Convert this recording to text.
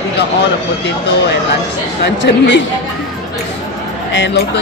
We got all the potato and luncheon meat and lotus.